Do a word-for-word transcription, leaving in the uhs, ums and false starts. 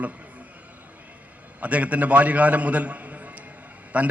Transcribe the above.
അദ്ദേഹത്തിന്റെ ബാല്യകാലം മുതൽ തന്റെ.